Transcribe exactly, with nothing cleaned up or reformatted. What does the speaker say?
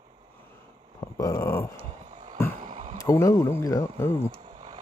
Pop that off. Oh no, don't get out. No.